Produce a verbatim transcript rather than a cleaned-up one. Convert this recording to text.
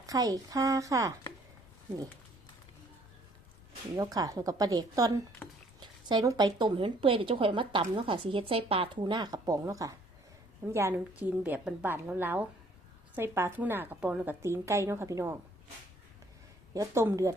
ไข่ข่าค่ะ นี่ นี่เนาะค่ะแล้วก็ปลาเด็กตอน ใส่ลงไปต้มให้มันเปื่อยเดี๋ยวจะค่อยเอามาตำเนาะค่ะสิเฮ็ดใส่ปลาทูน่ากระป๋องเนาะค่ะ น้ำยาขนมจีนแบบบานๆแล้วๆ ใส่ปลาทูน่ากระป๋องแล้วก็ตีนไก่เนาะค่ะพี่น้อง เดี๋ยวต้มเดือด